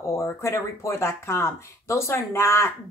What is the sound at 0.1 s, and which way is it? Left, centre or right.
Speech, left.